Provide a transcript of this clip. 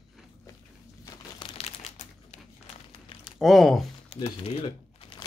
Oh. Dit is heerlijk.